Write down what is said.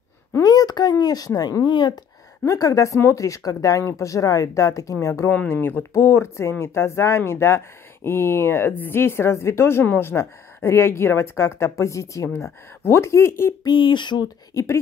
Нет, конечно, нет. Ну и когда смотришь, когда они пожирают, да, такими огромными вот порциями, тазами, да, и здесь разве тоже можно реагировать как-то позитивно? Вот ей и пишут, и при